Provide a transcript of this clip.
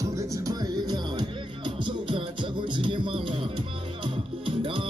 Kunge tiri pahenga, tsoka dzako dzine manga.